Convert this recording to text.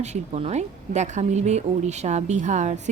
শিল্প নয়, দেখা মিলবে ওড়িশা, বিহার,